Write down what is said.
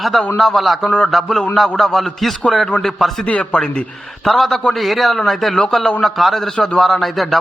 అర్హత ఉన్నా వాళ్ళ అకౌంట్లో డబ్బులు ఉన్నా కూడా వాళ్ళు తీసుకోలేనటువంటి పరిస్థితి ఏర్పడింది. తర్వాత కొన్ని ఏరియాలలోనైతే లోకల్లో ఉన్న కార్యదర్శుల ద్వారానైతే.